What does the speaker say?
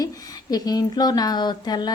ఇక ఇంట్లో నా తెల్ల.